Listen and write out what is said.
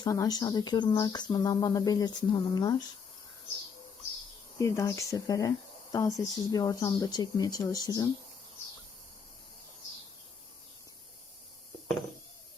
Lütfen aşağıdaki yorumlar kısmından bana belirtin hanımlar. Bir dahaki sefere daha sessiz bir ortamda çekmeye çalışırım.